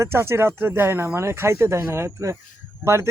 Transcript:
চাচি রাত্রে দেয় না, মানে খাইতে দেয় না রাত্রে বাড়িতে।